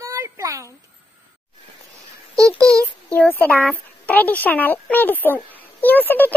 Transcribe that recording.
Small plant. It is used as traditional medicine. Used to